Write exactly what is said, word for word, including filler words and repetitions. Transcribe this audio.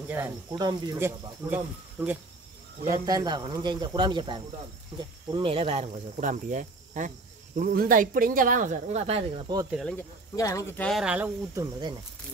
இங்கே குடம்பி இங்கே இங்கே இதைத்தான் பார்க்கணும். இங்கே இங்கே குடாம்பியை பாருங்க. இங்கே உண்மையில பாருங்க சார் குடாம்பியை. ஆ இந்த இப்படி இங்கே வாங்க சார். உங்கள் பாருங்களா போத்துகள் இங்கே இங்கே வாங்க. இங்கே டயரால் ஊற்றுனது என்ன?